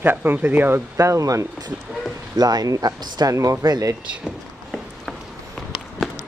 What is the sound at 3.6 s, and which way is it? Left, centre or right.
Speech, right.